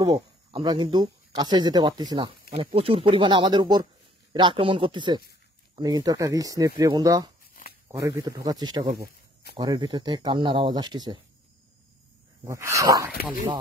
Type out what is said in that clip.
আমরা কিন্তু কাছে যেতে পারতেছি না, মানে প্রচুর পরিমাণে আমাদের উপর এরা আক্রমণ করতেছে। আমি কিন্তু একটা রিস্ক নিয়ে প্রিয় বন্ধুরা ঘরের ভিতর ঢোকার চেষ্টা করব। ঘরের ভিতর থেকে কান্নার আওয়াজ আসতেছে। আল্লাহ।